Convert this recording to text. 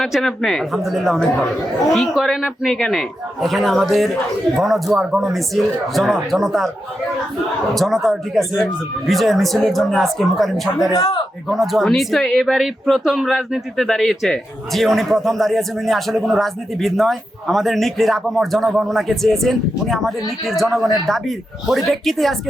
আছেন আপনি? আলহামদুলিল্লাহ অনেক ভালো। কি করেন আপনি এখানে? এখানে আমাদের গণজোয়ার, গণমিছিল, জনতার ঠিক আছে বিজয় মিছিলের জন্য আজকে মোকারিম সর্দারের এই গণজোয়ার উনি তো এবারই প্রথম রাজনীতিতে দাঁড়িয়েছে। জি, উনি প্রথম দাঁড়িয়েছেন। উনি আসলে কোনো রাজনীতিবিদ নয়। আমাদের নিকলির আপামর জনগণ ওনাকে চেয়েছেন। উনি আমাদের নিকলির জনগণের দাবির পরিপ্রেক্ষিতে আজকে।